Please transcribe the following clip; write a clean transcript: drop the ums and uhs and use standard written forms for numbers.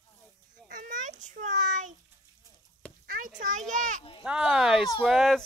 I might try. I try it. Nice, Wes.